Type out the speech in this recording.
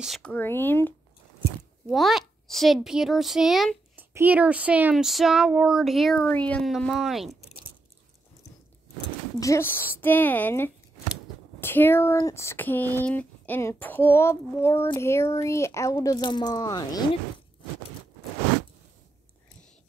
Screamed. "What?" said Peter Sam. Peter Sam saw Lord Harry in the mine. Just then, Terence came and pulled Lord Harry out of the mine.